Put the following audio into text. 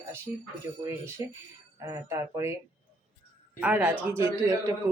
আসি, পুজো করে এসে তারপরে আর আজকে যেহেতু একটা।